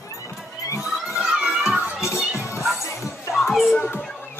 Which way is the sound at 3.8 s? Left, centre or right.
Left.